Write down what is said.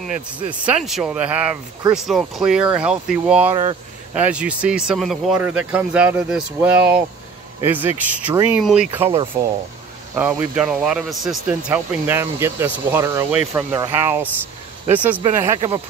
It's essential to have crystal clear, healthy water. As you see, some of the water that comes out of this well is extremely colorful. We've done a lot of assistance helping them get this water away from their house. This has been a heck of a